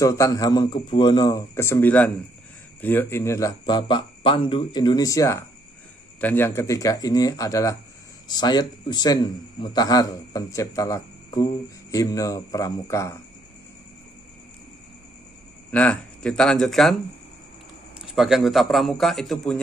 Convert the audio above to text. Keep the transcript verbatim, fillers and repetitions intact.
Sultan Hamengkubuwono kesembilan. Beliau ini adalah Bapak Pandu Indonesia. Dan yang ketiga ini adalah Syed Husein Mutahar, pencipta lagu Himne Pramuka. Nah, kita lanjutkan. Sebagai anggota Pramuka itu punya